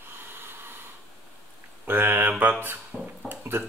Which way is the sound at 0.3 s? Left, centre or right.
Right.